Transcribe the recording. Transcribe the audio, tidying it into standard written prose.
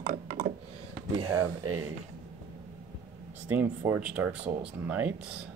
We have a Steamforged Dark Souls Knight.